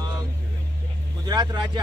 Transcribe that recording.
ગુજરાત રાજ્ય.